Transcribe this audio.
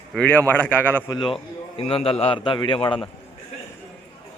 Video ಮಾಡೋಕ್ಕಾಗಲ್ಲ full, ಇನ್ನೊಂದಲ್ಲ ಅರ್ಧ video ಮಾಡೋಣ.